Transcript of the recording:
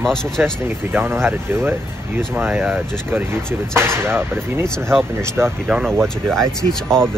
Muscle testing, if you don't know how to do it, use my, just go to YouTube and test it out. But if you need some help and you're stuck, you don't know what to do, I teach all the